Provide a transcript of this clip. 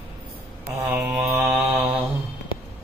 అమ్మా.